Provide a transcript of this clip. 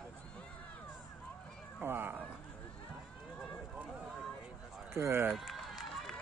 Wow. Good.